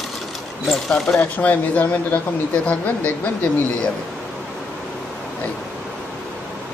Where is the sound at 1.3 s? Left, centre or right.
Left.